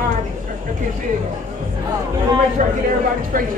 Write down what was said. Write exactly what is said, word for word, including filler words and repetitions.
I can't see it. I want to make sure I get everybody's face.